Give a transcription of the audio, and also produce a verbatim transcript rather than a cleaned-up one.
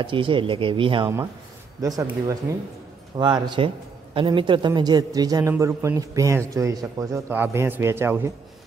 કાચી છે, એટલે કે વિહાવામાં દસક દિવસની વાર છે. અને મિત્રો, તમે જે ત્રીજા નંબર ઉપરની ભેંસ જોઈ શકો છો, તો આ ભેંસ વેચાવ છે.